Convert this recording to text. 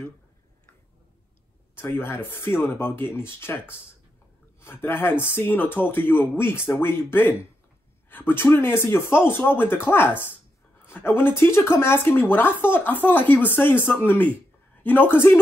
Tell you I had a feeling about getting these checks. That I hadn't seen or talked to you in weeks and where you been. But you didn't answer your phone, so I went to class. And when the teacher come asking me what I thought, I felt like he was saying something to me. You know, because he knew.